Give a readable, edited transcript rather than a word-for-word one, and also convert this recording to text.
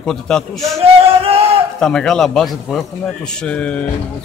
Τους, τα μεγάλα budget που έχουν, τους.